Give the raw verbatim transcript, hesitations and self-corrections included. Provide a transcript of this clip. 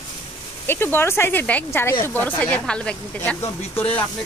একটু বড় সাইজের ব্যাগ, যারা একটু বড় সাইজের ভালো ব্যাগ নিতে চান, একদম ভিতরে আপনি।